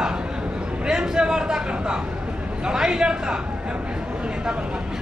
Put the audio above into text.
प्रेम से वार्ता करता, लड़ाई लड़ता, फिर किसको नेता बनना।